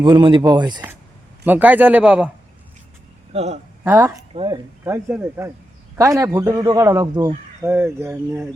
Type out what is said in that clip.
पूलमध्ये पोहायचं. मग काय चाललंय बाबा? हा. काय काय चाललंय काय? काय नाही, फोटो बिटो काढावा लागतो. काय?